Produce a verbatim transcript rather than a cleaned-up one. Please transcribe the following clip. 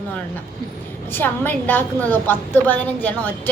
എണ്ണം. പക്ഷെ അമ്മ ഉണ്ടാക്കുന്നതോ പത്ത് പതിനഞ്ചെണ്ണം ഒറ്റ.